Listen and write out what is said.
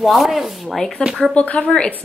While I like the purple cover, it's